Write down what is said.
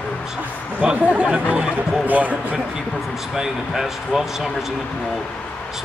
Hers. But her inability to pull water couldn't keep her from spending the past 12 summers in the pool.